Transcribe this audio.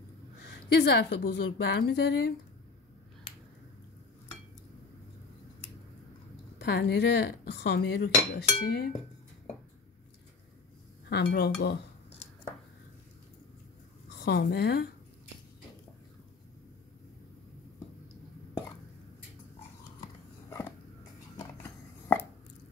یه ظرف بزرگ برمی‌داریم، پنیر خامه رو که داشتیم همراه با خامه.